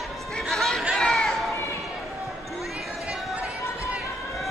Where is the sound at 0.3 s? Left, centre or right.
Centre.